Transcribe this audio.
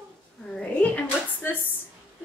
All right, and what's this?